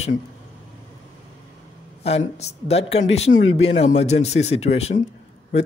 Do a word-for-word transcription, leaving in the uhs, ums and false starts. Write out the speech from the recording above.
And that condition will be an emergency situation with.